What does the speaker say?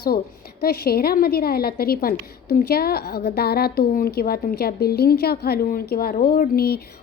असो, तर शहरामध्ये राहिला तरी पण तुमच्या दारातून किंवा तुमच्या बिल्डिंगच्या खालून किंवा रोडनी.